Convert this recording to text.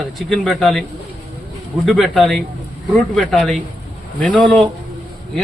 Chicken పెట్టాలి, గుడ్డు పెట్టాలి, ఫ్రూట్ పెట్టాలి. మెనూలో.